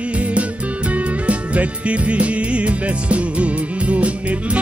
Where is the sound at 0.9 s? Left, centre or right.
Right.